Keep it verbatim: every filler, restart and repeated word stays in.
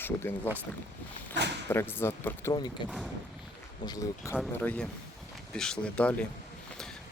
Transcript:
Що один власник. Перед, зад парктроніки. Можливо, камера є. Пішли далі.